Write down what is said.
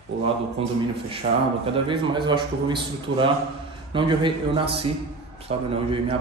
O lado condomínio fechado. Cada vez mais eu acho que eu vou me estruturar onde eu nasci, sabe? Onde minha